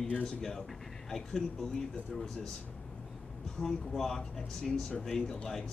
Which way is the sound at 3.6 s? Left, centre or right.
Centre.